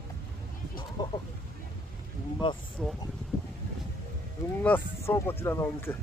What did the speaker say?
うまそう。うまそう、こちらのお店。